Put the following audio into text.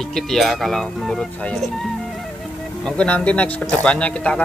Sedikit ya kalau menurut saya ini. Mungkin nanti next kedepannya kita akan.